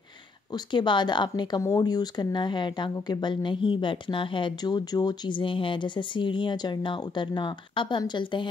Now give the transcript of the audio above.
उसके बाद आपने कमोड यूज़ करना है, टांगों के बल नहीं बैठना है। जो जो चीज़ें हैं जैसे सीढ़ियाँ चढ़ना उतरना। अब हम चलते हैं।